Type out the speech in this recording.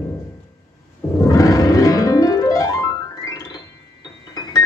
(no speech)